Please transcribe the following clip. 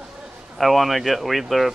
I want to get Weedler a